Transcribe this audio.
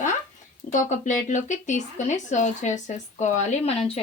ఇంకొక ప్లేట్లోకి తీసుకుని సర్వ్ చేసేసుకోవాలి. మనం.